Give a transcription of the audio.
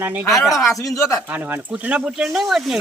નહીં. હારોડો હાસવીન જોતા. હાનું હાનું કૂતરા બૂતરા નહીં હોત ને.